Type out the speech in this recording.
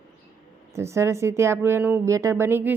તો સરસ રીતે આપણું એનું બેટર બની ગયું.